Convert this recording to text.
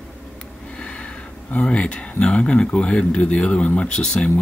Alright, now I'm going to go ahead and do the other one much the same way.